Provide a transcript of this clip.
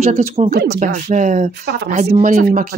كتكون كتباع في عند مالين الماكياج.